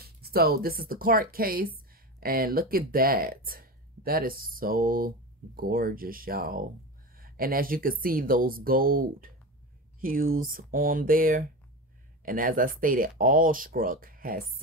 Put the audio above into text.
So this is the card case, and look at that. That is so gorgeous, y'all. And as you can see, those gold hues on there. And as I stated, Awestruct has